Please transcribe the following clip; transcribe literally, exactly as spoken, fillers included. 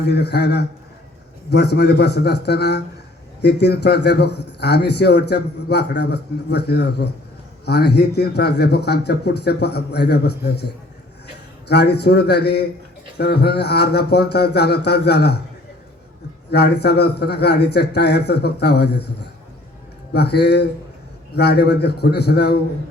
दिले खायला. बसमध्ये बसत असताना हे तीन प्राध्यापक, आम्ही शेवटच्या बाकडा बस बसलेलो होतो आणि हे तीन प्राध्यापक आमच्या पुढच्या प ह्याच्या बसले होते. गाडी सुरू झाली तर अर्धा पाऊण तास झाला, तास झाला. गाडी चालू असताना गाडीच्या टायरचाच फक्त आवाज येत होता, बाकी गाडीमध्ये कोणीसुद्धा.